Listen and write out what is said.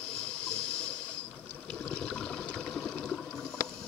(no speech)